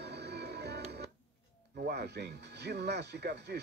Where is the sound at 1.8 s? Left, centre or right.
Right.